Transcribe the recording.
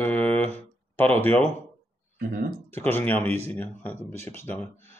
parodią. Tylko że nie mam Yeezy, nie? Ale to by się przydały.